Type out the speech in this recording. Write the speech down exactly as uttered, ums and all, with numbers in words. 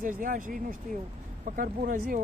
De ani și ei nu știu, măcar bună ziua.